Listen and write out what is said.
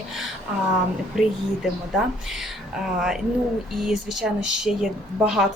Приїдемо. Да? Ну і, звичайно, ще є багато.